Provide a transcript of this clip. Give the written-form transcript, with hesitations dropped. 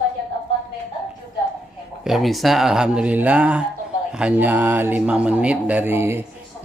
Pemirsa, alhamdulillah hanya 5 menit dari